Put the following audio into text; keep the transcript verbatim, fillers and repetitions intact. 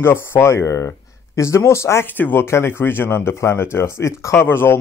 Of Fire is the most active volcanic region on the planet Earth. It covers almost